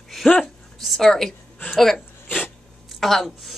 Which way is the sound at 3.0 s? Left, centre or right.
Centre.